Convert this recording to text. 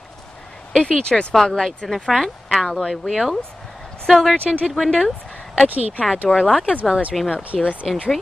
It features fog lights in the front, alloy wheels, solar tinted windows, a keypad door lock, as well as remote keyless entry.